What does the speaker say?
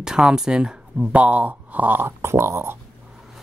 Thompson Baja Claw.